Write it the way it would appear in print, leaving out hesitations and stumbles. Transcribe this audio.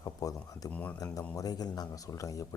போதும். அந்த முறைகள் நாங்கள் சொல்கிறோம் எப்படி.